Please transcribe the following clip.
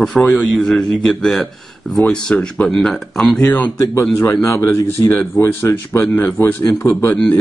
For Froyo users, you get that voice search button. I'm here on thick buttons right now, but as you can see, that voice search button, that voice input button